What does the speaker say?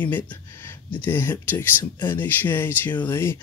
The haptics initiative.